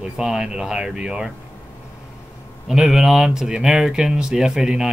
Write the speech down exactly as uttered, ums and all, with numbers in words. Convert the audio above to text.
Fine at a higher B R. Now moving on to the Americans, the F eighty-nine.